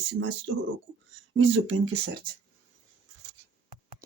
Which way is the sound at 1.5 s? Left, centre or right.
Right.